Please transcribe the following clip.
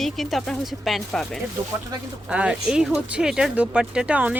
এই কিন্তু আপনার হচ্ছে প্যান্ট পাবেন। এর দোপাট্টাটা কিন্তু আর এই হচ্ছে এটার দোপাট্টাটা অনেক।